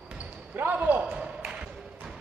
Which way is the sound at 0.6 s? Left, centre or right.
Right.